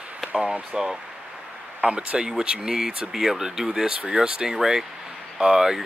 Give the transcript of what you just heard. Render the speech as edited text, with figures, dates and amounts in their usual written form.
So I'm gonna tell you what you need to be able to do this for your Stingray. You're